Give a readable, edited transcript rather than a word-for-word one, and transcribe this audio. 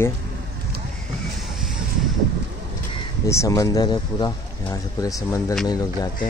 ये समंदर है पूरा, यहाँ से पूरे समंदर में ही लोग जाते हैं।